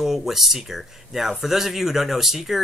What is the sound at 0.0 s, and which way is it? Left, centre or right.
Speech, centre.